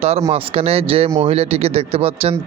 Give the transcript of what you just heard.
তার মাঝখানে যে মহিলাটিকে দেখতে পাচ্ছেন।